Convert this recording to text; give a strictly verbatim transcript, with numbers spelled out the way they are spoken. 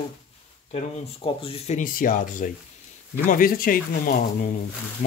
quero uns copos diferenciados aí. E uma vez eu tinha ido numa, numa